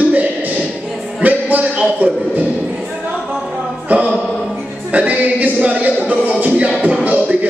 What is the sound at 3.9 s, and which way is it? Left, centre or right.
A man's voice, right.